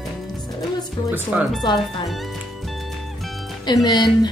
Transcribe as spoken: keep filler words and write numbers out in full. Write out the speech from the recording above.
So it was really cool. It was fun. It was a lot of fun. And then